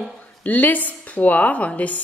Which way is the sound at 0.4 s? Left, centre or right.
Left.